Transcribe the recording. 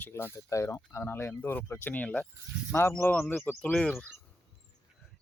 பூச்சிக்கெலாம் death ஆயிரும். அதனால் எந்த ஒரு பிரச்சனையும் இல்லை. நார்மலாக வந்து இப்போ துளிர்.